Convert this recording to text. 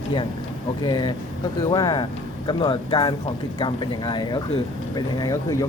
เที่ยง โอเค ก็คือว่ากำหนดการของกิจกรรมเป็นอย่างไร ก็คือเป็นยังไงก็คือยก